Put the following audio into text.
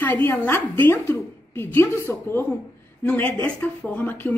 Lá dentro pedindo socorro? Não é desta forma que o